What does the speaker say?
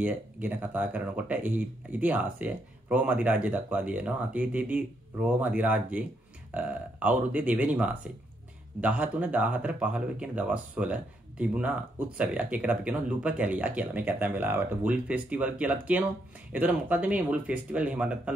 ගැන කතා කරනකොට එහි ඉතිහාසය රෝම අධිරාජ්‍යය දක්වා දියනවා. අතීතයේදී රෝම අධිරාජ්‍යයේ අවුරුද්දේ දෙවෙනි මාසේ 13, 14, 15 කියන දවස්වල තිබුණා උත්සවයක්. ඒකට අපි කියනවා ලුපකැලියා කියලා. මේක ඇතැම් වෙලාවට වුල් ෆෙස්ටිවල් කියලාත් කියනවා. එතකොට මොකද්ද මේ වුල් ෆෙස්ටිවල් එහෙම නැත්නම්